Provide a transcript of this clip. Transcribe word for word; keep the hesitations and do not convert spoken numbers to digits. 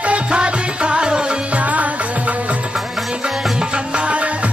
खाली थारो। घणी घणी खम्मार।